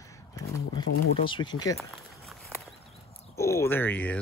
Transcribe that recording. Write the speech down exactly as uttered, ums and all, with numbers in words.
I don't know, I don't know what else we can get. Oh, there he is.